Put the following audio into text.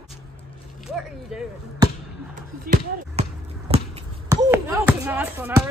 What are you doing? Did you get it? Oh, that was a nice one. I